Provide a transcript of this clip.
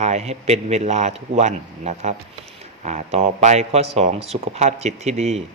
ายให้เป็นเวลาทุกวันนะครับ ต่อไปข้อ 2 สุขภาพจิตที่ดี